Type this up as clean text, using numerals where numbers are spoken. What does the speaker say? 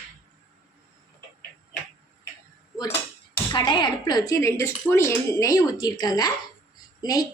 ஒரு கடாய் அடுப்பில் வச்சு 2 ஸ்பூன் நெய் ஊற்றிருக்கேங்க. நெய்.